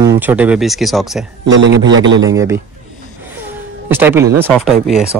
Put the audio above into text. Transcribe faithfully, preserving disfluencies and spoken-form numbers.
छोटे बेबीज की सॉक्स है, ले लेंगे भैया के ले लेंगे अभी। इस टाइप की ले लें, सॉफ्ट टाइप ये सॉफ्ट।